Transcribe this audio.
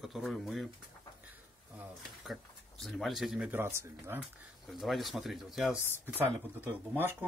Которую мы как занимались этими операциями. Да? То есть давайте смотреть. Вот я специально подготовил бумажку.